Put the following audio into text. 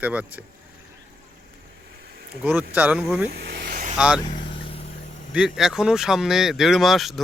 পাচ্ছি গরুর চারণভূমি। আর এখনও সামনে 1.5 মাস।